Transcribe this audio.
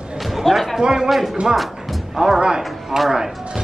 Next point wins, come on. All right, all right.